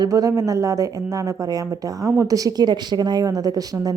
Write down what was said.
അത്ഭുതം എന്നല്ലാതെ എന്താണ് പറയാൻ പറ്റുക. ആ മുത്തശ്ശിക്ക് രക്ഷകനായി വന്നത് കൃഷ്ണൻ തന്നെ.